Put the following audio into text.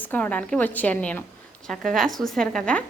తీసుకోవడానికి వచ్చాను నేను. చక్కగా చూశారు కదా.